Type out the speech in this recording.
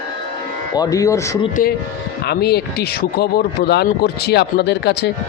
অডিওর শুরুতে আমি একটি সুখবর প্রদান করছি আপনাদের কাছে।